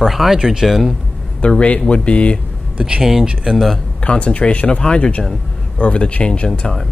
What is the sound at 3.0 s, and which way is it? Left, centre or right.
Speech, centre.